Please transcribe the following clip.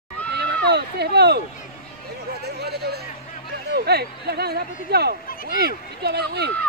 Okey, apa? Safe pun. Hei, belah sana siapa kejar? Wing, kejar balik wing.